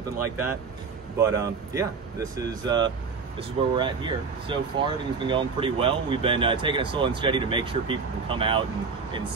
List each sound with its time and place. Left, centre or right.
0.2 s speech: centre